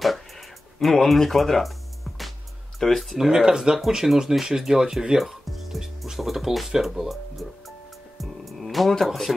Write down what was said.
Так, ну, он не квадрат. То есть, Ну, мне кажется, до кучи нужно еще сделать вверх. То есть, чтобы это полусфера была. Ну, он так по всему.